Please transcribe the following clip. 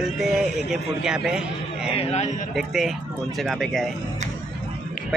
चलते हैं एक एक फूड के यहाँ पे एंड देखते हैं कौन से कहाँ पे क्या है।